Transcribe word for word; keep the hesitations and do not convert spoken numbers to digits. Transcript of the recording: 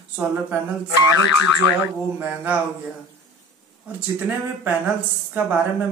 Solar panel, सारे चीज जो है वो महंगा हो गया। और जितने भी पैनल्स का बारे में।